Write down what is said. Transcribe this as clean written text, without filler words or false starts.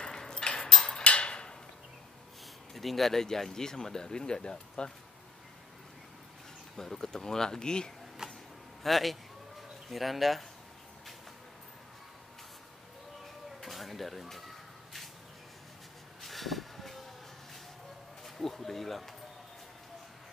Jadi nggak ada janji sama Darwin, nggak ada apa. Baru ketemu lagi. Hai Miranda. Mana Darwin tadi? Udah hilang.